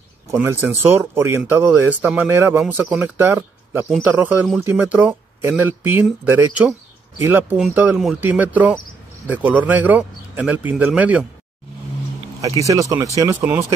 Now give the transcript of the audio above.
Con el sensor orientado de esta manera vamos a conectar la punta roja del multímetro en el pin derecho y la punta del multímetro de color negro en el pin del medio. Aquí hice las conexiones con unos